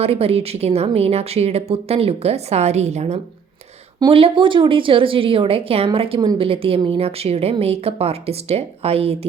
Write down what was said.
പരീക്ഷിക്കുന്ന മീനാക്ഷിയുടെ പുത്തൻ ലുക്ക് സാരിയിലാണ്. മുല്ലപ്പൂ ചൂടി ചെറുചിരിയോടെ ക്യാമറയ്ക്ക് മുൻപിലെത്തിയ മീനാക്ഷിയുടെ മേക്കപ്പ് ആർട്ടിസ്റ്റ് ആയി എത്തിയ.